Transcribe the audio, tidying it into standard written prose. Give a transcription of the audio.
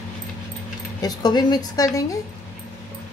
इसको भी मिक्स कर देंगे।